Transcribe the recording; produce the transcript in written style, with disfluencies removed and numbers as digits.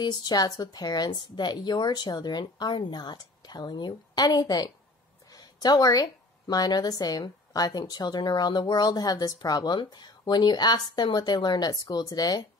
These chats with parents that your children are not telling you anything. Don't worry, mine are the same. I think children around the world have this problem. When you ask them what they learned at school today,